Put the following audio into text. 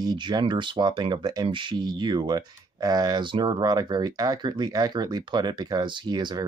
gender swapping of the MCU, as Nerdrotic very accurately put it, because he is a very